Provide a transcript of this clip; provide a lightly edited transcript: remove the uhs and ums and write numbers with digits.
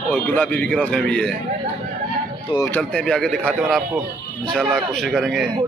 और गुलाबी भी क्रॉस में भी है। तो चलते हैं भी आगे, दिखाते हैं और आपको इंशाल्लाह कोशिश करेंगे।